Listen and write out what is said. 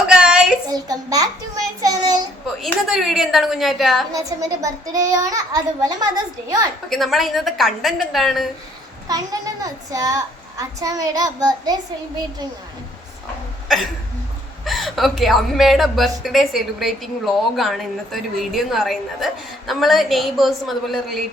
Guys, Welcome back to my channel. അപ്പോൾ ഇന്നത്തെ ഒരു വീഡിയോ എന്താണ് കുഞ്ഞാറ്റ? ഇന്ന് അച്ഛമ്മന്റെ ബർത്ത്ഡേ ആണ്, അതുപോലെ മദേഴ്സ് ഡേ ആണ്. ഓക്കെ, നമ്മളെ ഇന്നത്തെ കണ്ടന്റ് എന്താണ്? കണ്ടന്റ് എന്ന് വെച്ചാൽ അച്ഛമ്മയുടെ ബർത്ത്ഡേ സെലിബ്രേറ്റിംഗ് ആണ്. ഓക്കെ, അമ്മയുടെ ബർത്ത്ഡേ സെലിബ്രേറ്റിംഗ് വ്ളോഗാണ് ഇന്നത്തെ ഒരു വീഡിയോ എന്ന് പറയുന്നത്. നമ്മൾ നെയ്ബേഴ്സും അതുപോലെ.